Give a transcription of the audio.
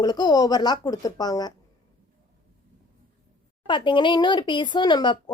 உங்களுக்கு ஓவர்லாக் கொடுத்துருப்பாங்க. பார்த்தீங்கன்னா இன்னொரு பீஸும் நம்ம.